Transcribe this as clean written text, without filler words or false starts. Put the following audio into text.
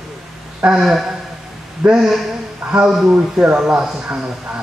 And then how do we fear Allah subhanahu wa ta'ala?